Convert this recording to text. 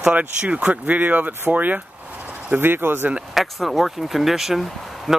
Thought I'd shoot a quick video of it for you. The vehicle is in excellent working condition. No